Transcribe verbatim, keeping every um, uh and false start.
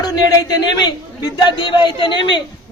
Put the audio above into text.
నేడైతేనేమి, విద్యా దీవె అయితేనేమి.